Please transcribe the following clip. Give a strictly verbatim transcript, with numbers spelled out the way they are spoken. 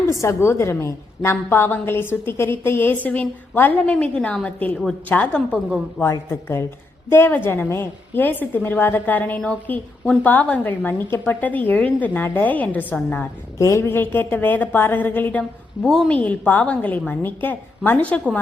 அன்பு சகோதரமே, நம் பாவங்களை சுத்திகரித்த இயேசுவின் வல்லமை மிகு நாமத்தில் உற்சாகம் பொங்கும் வாழ்த்துக்கள். தேவஜனமே, இயேசு திமிர்வாதக்காரனை நோக்கி, உன் பாவங்கள் மன்னிக்கப்பட்டது, எழுந்து நட என்று சொன்னார். கேள்விகள் கேட்ட வேத பாரகர்களிடம், பூமியில் பாவங்களை மன்னிக்க மனுஷகுமார்.